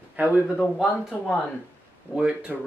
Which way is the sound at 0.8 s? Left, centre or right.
Centre.